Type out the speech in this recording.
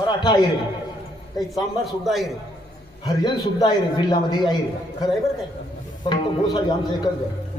मराठा आहे रे, काही चांभार सुद्धा आहे रे, हरिजन सुद्धा आहे रे, जिल्ह्यामध्ये आहे रे. खरं आहे बरं काय, फक्त गोसावी आमचं एकच घर.